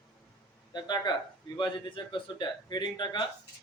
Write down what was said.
त्या टाका, विभाज्यतेच्या कसोट्या हेडिंग टाका.